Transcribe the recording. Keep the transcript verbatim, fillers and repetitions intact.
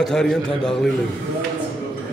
არიან თან დაღლილები.